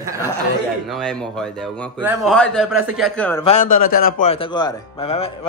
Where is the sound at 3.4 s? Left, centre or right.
Left.